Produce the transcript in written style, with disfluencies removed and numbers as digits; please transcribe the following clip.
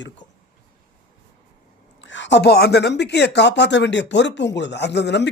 இருக்கும். அப்போ அந்த நம்பிக்கையை காப்பாற்ற வேண்டிய பொறுப்பு உங்களுக்கு. அந்த நம்பிக்கை.